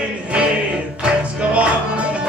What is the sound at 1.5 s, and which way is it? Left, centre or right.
Music, right.